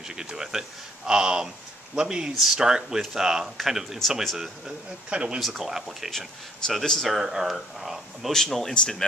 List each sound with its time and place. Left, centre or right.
0.1 s speech: centre
4.6 s speech: centre
5.4 s speech: centre
6.7 s speech: centre
7.2 s speech: centre
8.3 s speech: centre